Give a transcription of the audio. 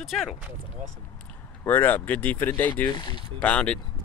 A turtle. That's awesome. Word up. Good deed for the day, dude. Pound it.